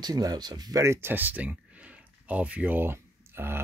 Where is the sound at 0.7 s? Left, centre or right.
Right.